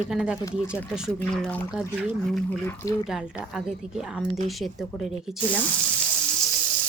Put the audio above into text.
এখানে দেখো দিয়েছি একটা শুকনো লঙ্কা দিয়ে নুন হলুদ দিয়ে ডালটা আগে থেকে আম দিয়ে সেদ্ধ করে রেখেছিলাম।